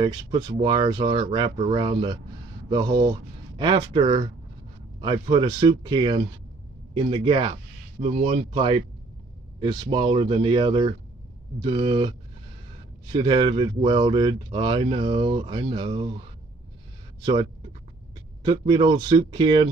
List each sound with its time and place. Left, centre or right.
0.0 s speech: centre
17.2 s speech: centre